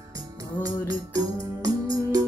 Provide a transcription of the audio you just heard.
और तुम।